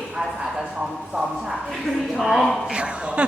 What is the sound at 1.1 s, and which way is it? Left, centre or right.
Speech, centre.